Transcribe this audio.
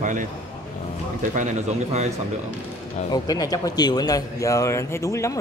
File lên. Anh thấy file này nó giống cái file sản lượng không? Ồ, cái này chắc phải chiều anh ơi, giờ anh thấy đuối lắm.